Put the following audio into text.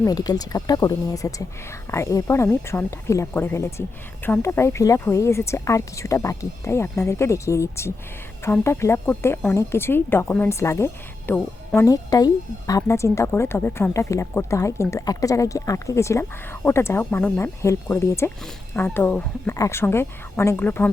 Medical check আপটা করে নিয়ে এসেছে। আর এরপর আমি ফর্মটা ফিল আপ করে ফেলেছি। ফর্মটা প্রায় ফিল আপ হয়েই এসেছে, আর কিছুটা বাকি, তাই আপনাদেরকে দেখিয়ে দিচ্ছি। ফর্মটা ফিল আপ করতে অনেক কিছুই ডকুমেন্টস লাগে, তো অনেকটাই ভাবনা চিন্তা করে তবে ফর্মটা ফিল আপ করতে হয়। কিন্তু একটা জায়গায় গিয়ে আটকে গেছিলাম, ওটা যা হোক মানুর ম্যাম হেল্প করে দিয়েছে। তো একসঙ্গে অনেকগুলো ফর্ম।